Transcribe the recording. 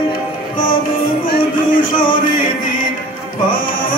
তব মধু স্বরে।